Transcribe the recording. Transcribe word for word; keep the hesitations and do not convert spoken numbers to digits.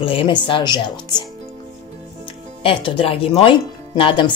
Probleme sa želucem. Eto, dragi moji, nadam se.